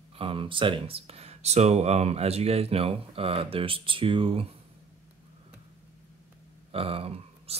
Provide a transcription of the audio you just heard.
Settings. So as you guys know, there's two